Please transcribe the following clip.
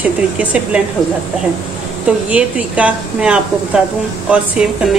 अच्छे तरीके से ब्लेंड हो जाता है। तो ये तरीका मैं आपको बता दूं और सेव करने।